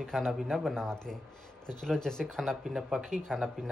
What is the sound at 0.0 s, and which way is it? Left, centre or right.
Speech, centre.